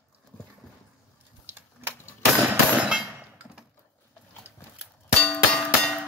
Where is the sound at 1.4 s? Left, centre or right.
Right.